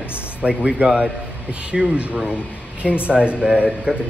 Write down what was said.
Like, we've got a huge room, king size bed, we've got the